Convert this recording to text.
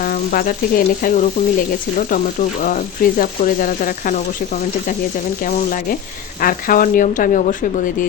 বাজার থেকে এনে খাই ওরকমই লেগেছিলো। Tomato fridge up করে যারা যারা খান অবশ্যই কমেন্টে জানিয়ে যাবেন কেমন লাগে। আর খাওয়ার নিয়মটা আমি অবশ্যই বলে দিই।